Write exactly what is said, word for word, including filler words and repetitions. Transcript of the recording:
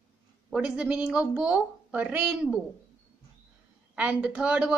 What is the meaning of bow? A rainbow. And the third.